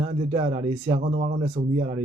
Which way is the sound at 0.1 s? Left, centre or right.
Right.